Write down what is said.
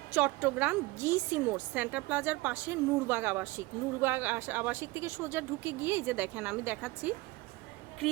Chittagong GEC মোড়, centre প্লাজার পাশে নূরবাগ আবাসিক। নূরবাগ আবাসিক থেকে সোজা ঢুকে গিয়ে এই যে দেখেন আমি দেখাচ্ছি।